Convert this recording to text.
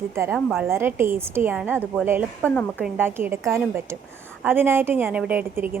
തരാം. വളരെ ടേസ്റ്റിയാണ്, അതുപോലെ എളുപ്പം നമുക്ക് ഉണ്ടാക്കിയെടുക്കാനും പറ്റും. അതിനായിട്ട് ഞാനിവിടെ എടുത്തിരിക്കുന്നത്